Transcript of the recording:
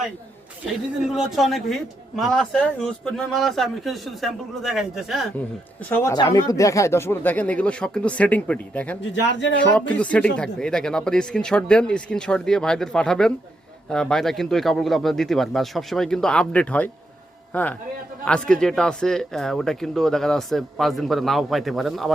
ভাই, এই ডিজাইনগুলো হচ্ছে অনেক হিট মাল আছে, ইউজ পরিমাণ মাল আছে। আমি শুধু স্যাম্পল গুলো দেখাই দিতেছি, হ্যাঁ, সব হচ্ছে আর আমি একটু দেখাই দর্শক বন্ধু, দেখেন এগুলো সব কিন্তু সেটিং পেটি, দেখেন। যে যার যেটা লাগবে সব কিন্তু সেটিং থাকবে। এই দেখেন, আপনার স্ক্রিনশট দেন, স্ক্রিনশট দিয়ে ভাইদের পাঠাবেন, ভাইরা কিন্তু ওই কাপড়গুলো আপনারা দিতে পারবে। আর সবসময় কিন্তু আপডেট হয়। হ্যাঁ, আজকে যেটা আছে ওটা কিন্তু দেখা যাচ্ছে 5 দিন পরে নাও পাইতে পারেন আবার।